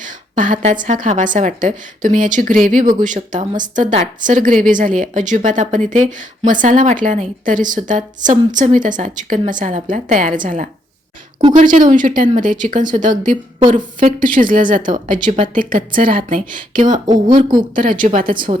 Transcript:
पाहताच हा खावासा वाटतोय. तुम्ही याची ग्रेव्ही बघू शकता, मस्त दाटसर ग्रेव्ही झाली आहे. अजिबात आपण इथे मसाला वाटला नाही तरीसुद्धा चमचमीत असा चिकन मसाला आपला तयार झाला. कुकरच्या 2 शिट्ट्यांमध्ये चिकनसुद्धा अगदी परफेक्ट शिजलं जातं, अजिबात ते कच्चं राहत नाही किंवा ओव्हर कुक तर अजिबातच होत.